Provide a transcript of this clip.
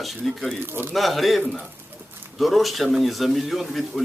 Наші лікарі, одна гривна дорожча мені за мільйон від.